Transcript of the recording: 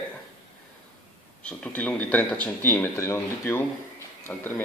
Sono tutti lunghi 30 cm, non di più, altrimenti.